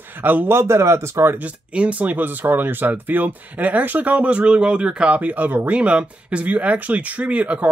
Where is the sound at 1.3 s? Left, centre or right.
Right.